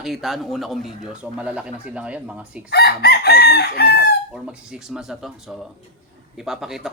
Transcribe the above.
Nakita nung una kong video. So malalaki na sila ngayon, mga 6, mga 5 months and a half or magsi 6 months na to. So ipapakita.